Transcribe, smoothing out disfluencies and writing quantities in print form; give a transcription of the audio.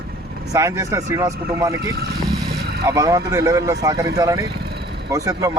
సాయం చేసిన శ్రీనివాస్ కుటుంబానికి ఆ భగవంతుడు ఎల్లవెల్ల సహకరించాలని, భవిష్యత్తులో.